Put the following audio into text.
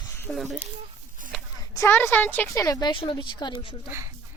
Bunu bir. Çağrı, sen çeksene. Ben şunu bir çıkarayım şuradan.